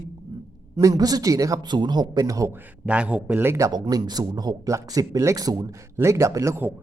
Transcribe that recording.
1 พฤศจิกนะครับ06 เป็น 6 ได้ 6 เป็นเลขดับออก 106 หลัก 10 เป็นเลข 0 เลขดับเป็นเลข 6